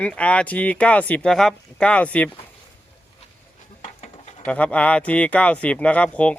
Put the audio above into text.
RT 90 นะครับ 90 นะครับ RT 90 นะครับโครง